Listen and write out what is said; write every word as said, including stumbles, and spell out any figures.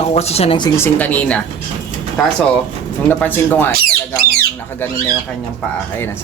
Ako kasi siya ng singsing kanina. Kaso, nung napansin ko nga, eh, talagang nakaganon na yung kanyang paa. Kaya.